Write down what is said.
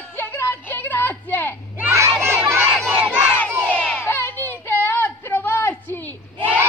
Grazie, grazie, grazie! Grazie, grazie, grazie! Venite a trovarci!